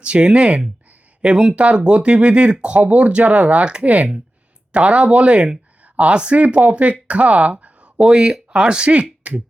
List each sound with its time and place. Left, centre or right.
0.0 s speech: right
9.2 s beatboxing: right